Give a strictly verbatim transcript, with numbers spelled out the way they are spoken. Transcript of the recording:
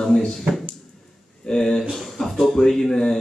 Αναμνήσεις. Ε, αυτό που έγινε.